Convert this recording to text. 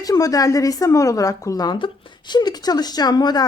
Modelleri ise mor olarak kullandım. Şimdiki çalışacağım model.